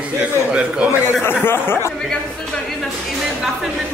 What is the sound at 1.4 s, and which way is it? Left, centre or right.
Speech, left.